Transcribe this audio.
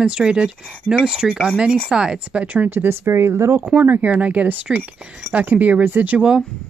Demonstrated no streak on many sides, but I turn it to this very little corner here and I get a streak. That can be a residual.